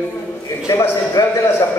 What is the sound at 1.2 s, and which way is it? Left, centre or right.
Speech, left.